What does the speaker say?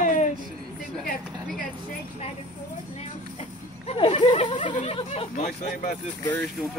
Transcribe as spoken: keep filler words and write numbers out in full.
See, we got we got shakes back and forth now. Nice thing about this, Barry's gonna